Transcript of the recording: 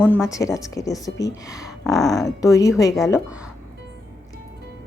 মাছের আজকে রেসিপি তৈরি হয়ে গেল।